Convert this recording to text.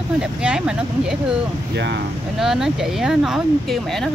Nó đẹp gái mà nó cũng dễ thương. Dạ. Rồi nên nó chị nó kêu mẹ nó.